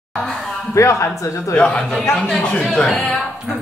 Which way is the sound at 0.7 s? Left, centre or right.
Left.